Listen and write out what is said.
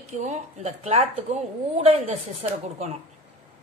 இந்த கிளாத்துக்கும் ஊட இந்த சிசரை கொடுக்கணும்.